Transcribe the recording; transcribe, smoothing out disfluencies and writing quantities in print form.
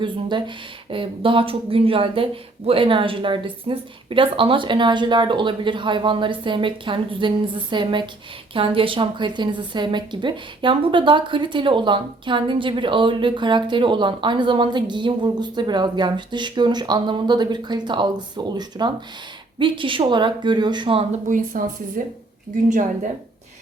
Gözünde daha çok güncelde bu enerjilerdesiniz. Biraz anaç enerjiler de olabilir. Hayvanları sevmek, kendi düzeninizi sevmek, kendi yaşam kalitenizi sevmek gibi. Yani burada daha kaliteli olan, kendince bir ağırlığı, karakteri olan, aynı zamanda giyim vurgusu da biraz gelmiş. Dış görünüş anlamında da bir kalite algısı oluşturan bir kişi olarak görüyor şu anda bu insan sizi güncelde.